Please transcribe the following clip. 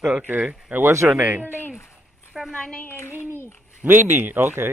Okay. And what's your name? From my name is Mimi. Mimi. Okay.